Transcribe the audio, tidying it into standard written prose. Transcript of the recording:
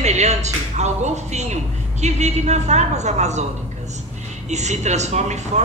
Semelhante ao golfinho que vive nas águas amazônicas e se transforma em forma.